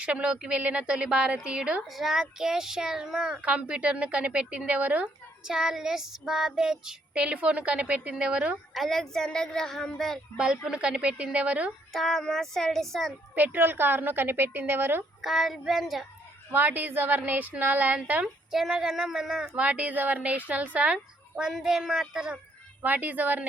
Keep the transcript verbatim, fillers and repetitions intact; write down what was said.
అంతరిక్షంలోకి వెళ్ళిన తొలి భారతీయుడు? రాకేష్ శర్మ. కంప్యూటర్ను కనిపెట్టింది ఎవరు? Charles Babbage. Telephone కనిపెట్టింది ఎవరు? Alexander Graham Bell. బల్బును కనిపెట్టింది ఎవరు? Thomas Edison. Petrol కారును కనిపెట్టింది ఎవరు? Carl Benz. What is our national anthem? Jana Gana Mana. What is our national song? Vande Mataram. What is our